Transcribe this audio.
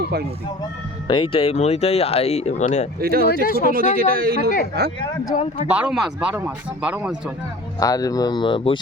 উপায় নদী। এইটা এই নদীটাই মানে এটা হচ্ছে ছোট নদী, যেটা এই নদী, হ্যাঁ, জল থাকে। 12 মাস, 12 মাস, 12 মাস জল। আর।